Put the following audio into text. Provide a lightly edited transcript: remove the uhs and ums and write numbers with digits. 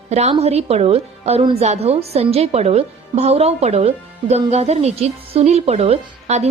Ramhari Padol, Arun Jadhav, Sanjay Padol, Bhaurao Padol, Gangadhar Nichit, Sunil Padol Aadi.